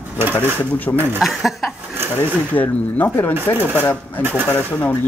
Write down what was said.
Me parece mucho menos. Parece que no, pero en serio, en comparación a un